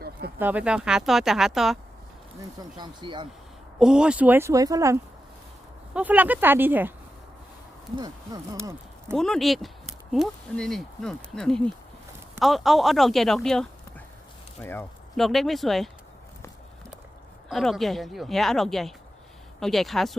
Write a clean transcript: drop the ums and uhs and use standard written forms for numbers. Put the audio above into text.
ไปต่อไปต่อหาต่อจะหาต่อ หนึ่งสองสามสี่อัน โอ้ยสวยสวยฝรั่งโอ้ฝรั่งก็ตาดีแท้ นู่นนู่นนู่นนู่น โอ้นู่นอีกโอ้ นี่นี่นู่นนู่น นี่นี่เอาดอกใหญ่ดอกเดียว ไม่เอา ดอกเล็กไม่สวย เอาดอกใหญ่ แขนที่ เนี่ยเอาดอกใหญ่ ดอกใหญ่ขาส